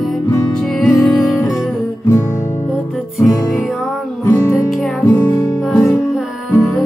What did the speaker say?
You put the TV on, light the candle, light.